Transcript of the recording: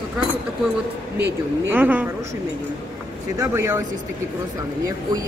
Как раз вот такой вот medium, хороший medium. Всегда боялась есть такие круассаны. Я их